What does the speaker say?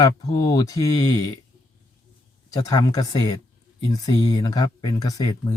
ผู้ที่ จะทำเกษตรอินทรีย์นะครับ เป็นเกษตรมือ